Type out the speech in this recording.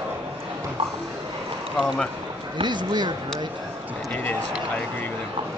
It is weird, right? It is. I agree with him.